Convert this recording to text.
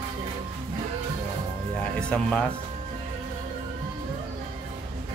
Wow, yeah, it's a must.